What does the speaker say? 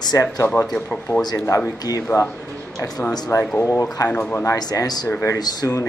Accept about your proposal, and I will give excellence like all kind of a nice answer very soon.